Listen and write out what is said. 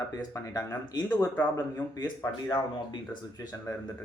Face பண்ணிட்டாங்க. இந்த ஒரு ப்ராப்ளமையும் ஃபேஸ் பண்ணி தான் ஆகணும் அப்படின்ற சுச்சுவேஷனில் இருந்துட்டு.